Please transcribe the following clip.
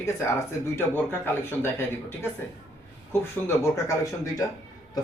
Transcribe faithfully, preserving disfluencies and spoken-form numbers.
ঠিক আছে? আর আজকে দুইটা বোরকা কালেকশন দেখাই দিব, ঠিক আছে? খুব সুন্দর বোরকা কালেকশন দুইটা। তো।